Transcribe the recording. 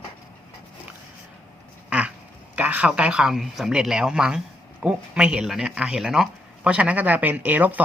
อ่ะเข้าใกล้ความสำเร็จแล้วมั้งอุ๊ไม่เห็นเหรอเนี่ย อ่ะ เห็นแล้วเนาะ เพราะฉะนั้นก็จะเป็น a ลบ